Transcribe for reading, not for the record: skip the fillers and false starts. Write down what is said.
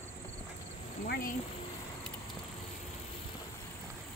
Good morning.